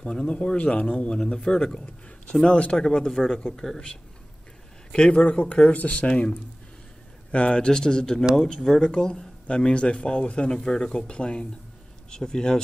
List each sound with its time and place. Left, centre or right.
0.3 s speech: left
1.1 s speech: centre
2.4 s speech: left
2.8 s speech: centre
3.1 s speech: centre
4.9 s speech: left
7.2 s speech: left
10.5 s speech: centre